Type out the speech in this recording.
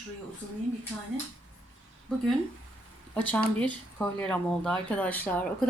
Şuraya uzanayım bir tane. Bugün açan bir kohleram oldu arkadaşlar. O kadar.